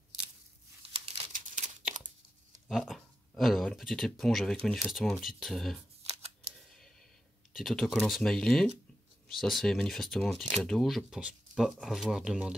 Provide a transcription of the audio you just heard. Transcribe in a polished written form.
Ah, alors une petite éponge avec manifestement un petit autocollant smiley. Ça c'est manifestement un petit cadeau. Je pense pas avoir demandé.